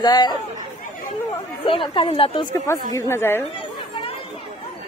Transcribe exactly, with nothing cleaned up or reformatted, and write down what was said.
जाए। काली तो उसके पास गिर ना जाए।